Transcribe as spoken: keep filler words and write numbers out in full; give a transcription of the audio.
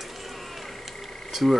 Too